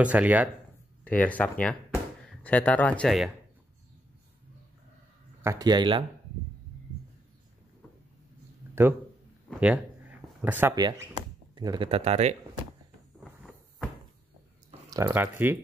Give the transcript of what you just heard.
Bisa lihat daya resapnya. Saya taruh aja ya. Apakah dia hilang? Tuh ya, resap ya. Tinggal kita tarik, tarik lagi.